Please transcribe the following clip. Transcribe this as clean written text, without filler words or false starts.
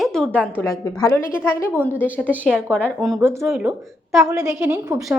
দুর্দান্ত লাগবে। ভালো লেগে থাকলে বন্ধুদের সাথে শেয়ার করার অনুরোধ রইল। তাহলে দেখে নিন খুব।